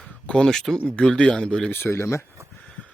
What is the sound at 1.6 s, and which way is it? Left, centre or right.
Speech, left.